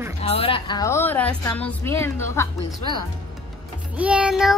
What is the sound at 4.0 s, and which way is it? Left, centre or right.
Child singing, centre.